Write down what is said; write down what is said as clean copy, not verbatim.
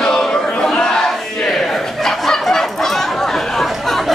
Over from last year.